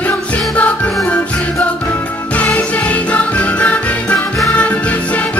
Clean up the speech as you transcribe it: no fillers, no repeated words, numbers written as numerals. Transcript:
Przy boku, przy boku. Hej, no dyma, dyma, narodził się.